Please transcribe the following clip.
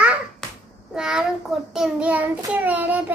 Madam కొట్టింది, అందుకే వేరే.